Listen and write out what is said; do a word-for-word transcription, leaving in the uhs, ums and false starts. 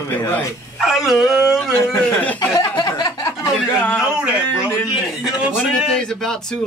Right. I love it. You don't even know that, bro. Yeah, you know what I'm saying? One of the things about too.